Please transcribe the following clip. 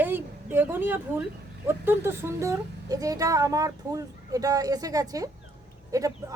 এই বেগোনিয়া ফুল অত্যন্ত সুন্দর। এই যে এটা আমার ফুল, এটা এসে গেছে। এটা।